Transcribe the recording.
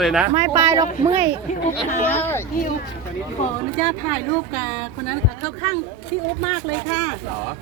เลยนะ ไม่ไปหรอกเมื่อย พี่อุ๊บค่ะพี่อุ๊บขออนุญาตถ่ายรูปกับคนนั้นค่ะเข้าข้างพี่อุ๊บมากเลยค่ะ เหรอ